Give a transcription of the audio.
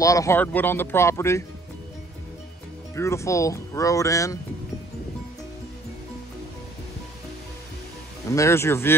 A lot of hardwood on the property. Beautiful road in. And there's your view.